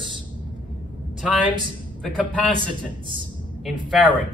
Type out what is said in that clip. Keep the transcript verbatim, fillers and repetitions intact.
Times the capacitance in farads.